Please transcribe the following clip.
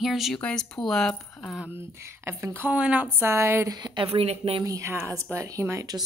Here's you guys pull up. I've been calling outside every nickname he has, but he might just